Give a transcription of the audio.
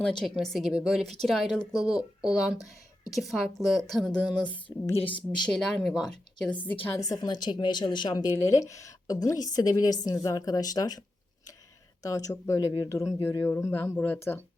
Çekmesi gibi böyle fikir ayrılıkları olan iki farklı tanıdığınız bir şeyler mi var? Ya da sizi kendi safına çekmeye çalışan birileri, bunu hissedebilirsiniz arkadaşlar. Daha çok böyle bir durum görüyorum ben burada.